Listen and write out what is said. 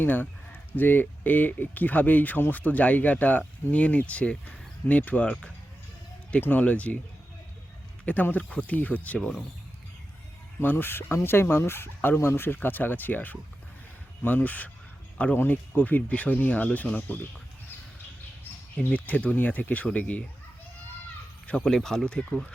না যে কীভাবে এই সমস্ত জায়গাটা নিয়ে নিচ্ছে নেটওয়ার্ক, টেকনোলজি। এতে আমাদের ক্ষতিই হচ্ছে বরং। আমি চাই মানুষ আরও মানুষের কাছাকাছি আসুক, মানুষ আরও অনেক গভীর বিষয় নিয়ে আলোচনা করুক, এই মিথ্যে দুনিয়া থেকে সরে গিয়ে। সকলে ভালো থেকো।